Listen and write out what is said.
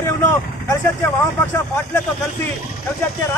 కలిసి వచ్చే వామపక్ష పార్టీలతో కలిసి వచ్చే.